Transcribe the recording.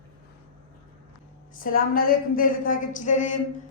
Selamünaleyküm değerli takipçilerim.